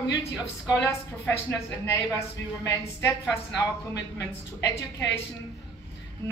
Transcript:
Community of scholars, professionals and neighbors, we remain steadfast in our commitments to education,